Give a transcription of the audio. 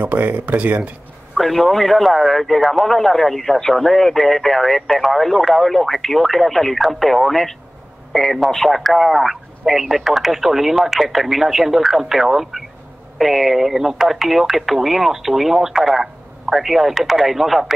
Presidente? Pues no, mira, llegamos a la realización de no haber logrado el objetivo que era salir campeones. Nos saca el Deportes Tolima, que termina siendo el campeón, en un partido que tuvimos prácticamente para irnos a